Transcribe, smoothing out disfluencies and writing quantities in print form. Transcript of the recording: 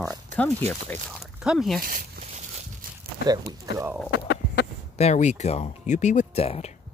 All right, come here, Braveheart. Come here. There we go. There we go. You be with Dad.